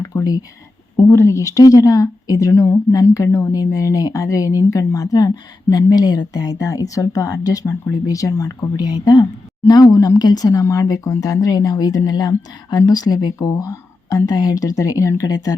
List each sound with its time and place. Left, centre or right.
0.0 s speech: left
0.9 s speech: left
3.5 s speech: left
5.7 s speech: left
8.7 s speech: left